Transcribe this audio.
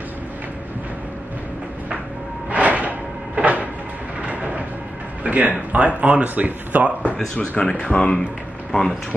Again, I honestly thought this was going to come on the